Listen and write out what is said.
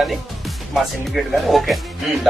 కానీ మా సిండికేట్ కానీ ఓకే.